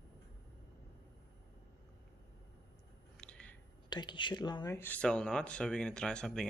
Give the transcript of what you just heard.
Taking shit long, eh? Still not, so we're gonna try something